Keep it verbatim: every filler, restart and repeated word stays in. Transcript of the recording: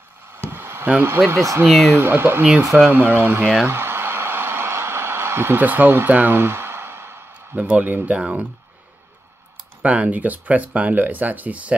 Now with this new, I've got new firmware on here. You can just hold down the volume down. Band, you just press band, look, it's actually set.